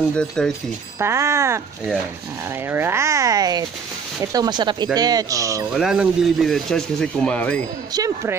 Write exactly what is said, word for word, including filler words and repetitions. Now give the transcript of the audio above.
hundred thirty. Pak. Ayan. Alright. Ito, masarap i-touch. Dahil, uh, wala nang delivery charge kasi kumare. Siyempre.